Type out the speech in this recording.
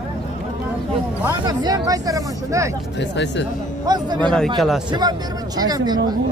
Mana men qaytaraman shuni. Qaysi? Mana ikkalasi. Chivan berma, chegam berma.